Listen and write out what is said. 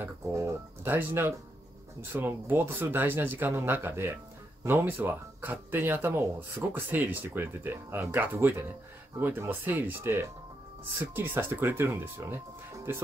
なんかこう、大事な、その、ぼーっとする大事な時間の中で、脳みそは勝手に頭をすごく整理してくれてて、ガーッと動いてね、動いてもう整理して、すっきりさせてくれてるんですよね。で、そ